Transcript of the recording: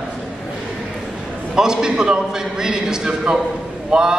Most people don't think reading is difficult. Why?